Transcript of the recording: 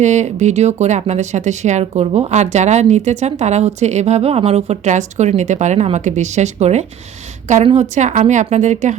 Video করে আপনাদের সাথে শেয়ার করব। আর যারা নিতে চান তারা হচ্ছে এভাবেও আমার উপর ট্রাস্ট করে নিতে পারেন, আমাকে বিশ্বাস করে। কারণ হচ্ছে আমি আপনাদেরকে